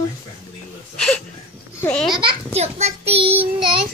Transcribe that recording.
Mẹ bắt chuột ba tin đây.